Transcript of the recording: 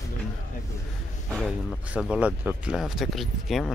Ularni qilsa bo'ladi debdilar avtokreditga ham.